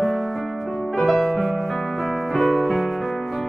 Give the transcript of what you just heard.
(no speech)